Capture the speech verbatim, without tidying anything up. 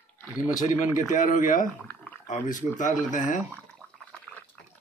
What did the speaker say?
देखिए मछली बन के तैयार हो गया। अब इसको उतार लेते हैं।